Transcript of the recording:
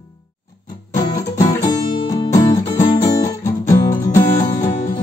(no speech)